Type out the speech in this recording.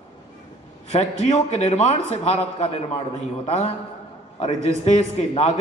फैक्ट्रियों के निर्माण से भारत का निर्माण नहीं होता। और जिस देश के नागरिक।